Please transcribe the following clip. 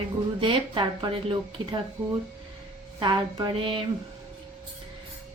গুরুদেব, তারপরে লক্ষ্মী ঠাকুর, তারপরে।